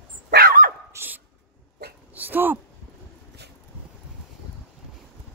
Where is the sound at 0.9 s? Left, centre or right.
Right.